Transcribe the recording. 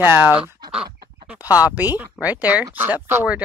Have Poppy right there. Step forward.